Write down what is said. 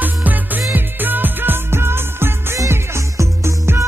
(no speech)